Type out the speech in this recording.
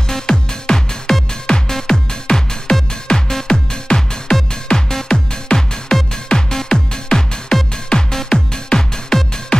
(no speech)